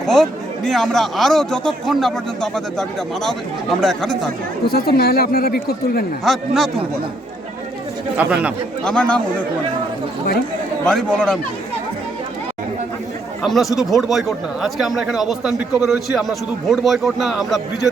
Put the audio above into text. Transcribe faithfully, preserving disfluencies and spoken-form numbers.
ক্ষোভ নিয়ে আমরা আরও যতক্ষণ না পর্যন্ত আমাদের দাবিটা মানা হবে, আমরা এখানে থাকবো। প্রশাসন না হলে আপনারা বিক্ষোভ তুলবেন না? হ্যাঁ, না, তুলবো না। আপনার নাম? আমার নাম উদয় কুমার মণ্ডল। বাড়ি? বাড়ি বলরামপুর। আমরা শুধু ভোট বয়কট না, আজকে আমরা এখানে অবস্থান বিক্ষোভে রয়েছি। আমরা শুধু ভোট বয়কট না, আমরা ব্রিজের।